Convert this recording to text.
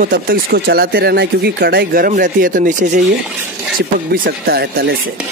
तब तक इसको चलाते रहना है, क्योंकि कढ़ाई गर्म रहती है तो नीचे से ये चिपक भी सकता है तले से।